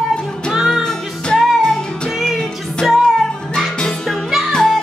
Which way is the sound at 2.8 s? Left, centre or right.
Centre.